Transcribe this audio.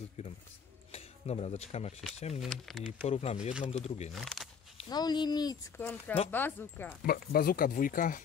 Pyromax. Dobra, zaczekamy, jak się ściemni i porównamy jedną do drugiej, nie? No Limits kontra No. Bazuka. Bazuka dwójka.